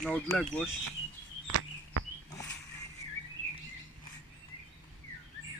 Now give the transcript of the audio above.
Na odległość.